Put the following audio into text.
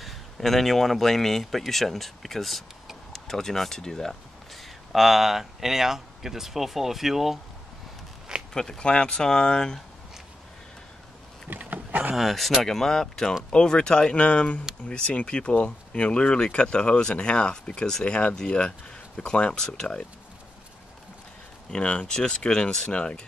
And then you want to blame me, but you shouldn't, because I told you not to do that. Anyhow, get this full of fuel, put the clamps on, snug them up, don't over tighten them. We've seen people, literally cut the hose in half because they had the clamp so tight. Just good and snug.